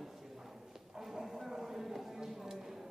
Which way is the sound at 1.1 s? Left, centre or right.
Centre.